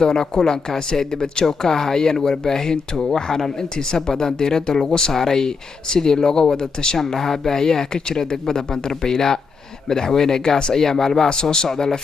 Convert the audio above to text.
Doona kulankaasi ay dibadjoog ka ahaayeen warbaahintu, waxaana intiisa badan diiradda lagu saaray sidii looga wada tashan lahaa baahiyaha ka jira degmada Bandarbayla. Madaxweyne Gaas ayaa maalmaha soo socda la.